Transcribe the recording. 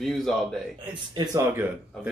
Views all day. It's all good.